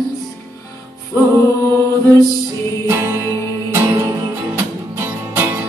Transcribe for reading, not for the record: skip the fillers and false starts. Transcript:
For the sea.